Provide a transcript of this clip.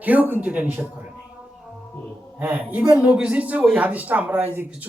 কেউ কিন্তু এটা নিষেধ করে নাই। হ্যাঁ, ইভেন নবীজির যে ওই হাদিসটা আমরা এই যে কিছু।